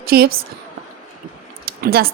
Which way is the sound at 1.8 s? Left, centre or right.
Right.